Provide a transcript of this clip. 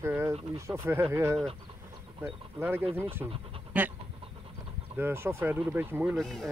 Die software, nee, laat ik even niet zien. Nee. De software doet een beetje moeilijk.